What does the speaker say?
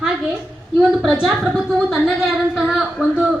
ಹಾಗೆ ಈ ಒಂದು ಪ್ರಜಾಪ್ರಭುತ್ವವು ತನ್ನದೇ ಆದಂತಹ ಒಂದು.